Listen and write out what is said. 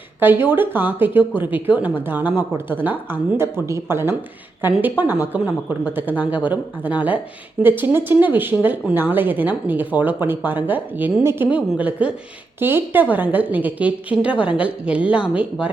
கையோடு காக்கைக்கோ குருவிக்கோ நம்ம தானமாக கொடுத்ததுன்னா அந்த புண்ணிய பலனும் கண்டிப்பாக நமக்கும் நம்ம குடும்பத்துக்கும் தாங்க வரும். அதனால் இந்த சின்ன சின்ன விஷயங்கள் நாளைய தினம் நீங்கள் ஃபாலோ பண்ணி பாருங்கள். என்றைக்குமே உங்களுக்கு கேட்ட வரங்கள், நீங்கள் கேட்கின்ற வரங்கள் எல்லாமே.